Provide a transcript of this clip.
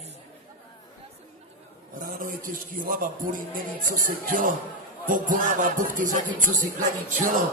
Ráno je těžký, hlava bolí, neví, co se dělo. Pobolává buchty, zatímco si chladí čelo.